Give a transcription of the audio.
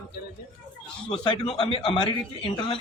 સોસાયટીનું અમે અમારી રીતે ઇન્ટરનલ.